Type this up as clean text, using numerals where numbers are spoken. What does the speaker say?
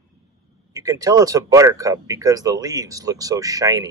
You can tell it's a buttercup because the leaves look so shiny.